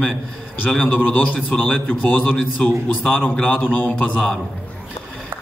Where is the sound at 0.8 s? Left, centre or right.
Left.